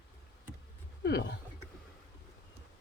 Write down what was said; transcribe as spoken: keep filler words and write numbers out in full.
No.